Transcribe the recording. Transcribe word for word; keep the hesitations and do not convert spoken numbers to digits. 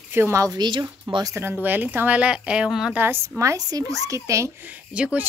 Filmar o vídeo mostrando ela. Então ela é uma das mais simples que tem de cultivar.